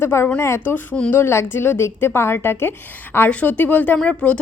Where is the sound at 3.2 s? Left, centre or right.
Left.